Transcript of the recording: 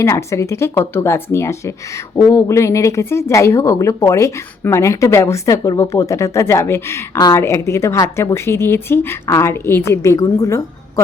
Nursery থেকে কত গাছ নিয়ে আসে, ও ওগুলো এনে রেখেছে। যাই হোক, ওগুলো পরে মানে একটা ব্যবস্থা করব, পোতা টোতা যাবে। আর একদিকে তো ভাতটা বসিয়ে দিয়েছি, আর এই যে বেগুনগুলো।